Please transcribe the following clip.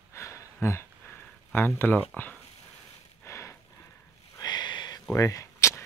Nah, kan delok. Kowe.